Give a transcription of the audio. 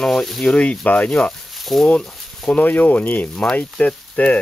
緩い場合には、このように巻いてって、